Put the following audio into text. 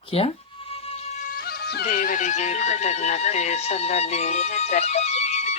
ಕ್ಯಾ? ದೇವರಿಗೆ ಕೃತಜ್ಞತೆ ಸಲ್ಲಲಿ.